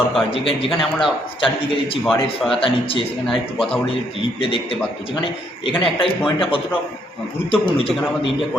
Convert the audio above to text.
দরকার, যেখানে আমরা চারিদিকে দেখছি ভারের সহায়তা নিচ্ছে, সেখানে আরেকটু কথা বলে রিপ্লে দেখতে পারতো। যেখানে এখানে একটাই পয়েন্টটা কতটা গুরুত্বপূর্ণ, যেখানে আমাদের ইন্ডিয়া।